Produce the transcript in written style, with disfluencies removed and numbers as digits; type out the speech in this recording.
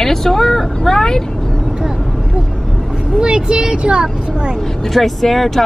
Dinosaur ride? Triceratops one. The Triceratops.